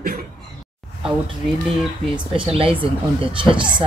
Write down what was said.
I would really be specializing on the church side.